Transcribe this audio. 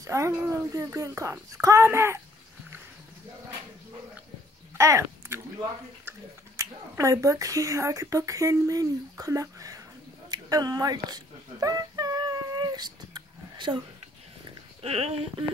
I'm really good at getting comments. Comment! And my book, our book menu come out on March 1st. So.